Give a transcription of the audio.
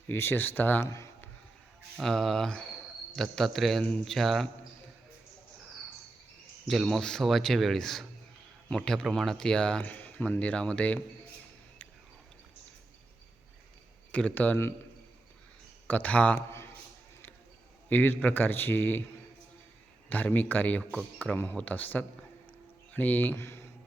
विशेषतः दत्तात्रेयांच्या जन्मोत्सवाच्या वेळेस मोठ्या प्रमाणात या मंदिरामध्ये कीर्तन, कथा, विविध प्रकारची धार्मिक कार्यक्रम होत असतात आणि.